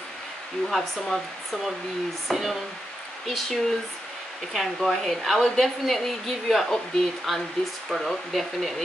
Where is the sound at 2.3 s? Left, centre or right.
Centre.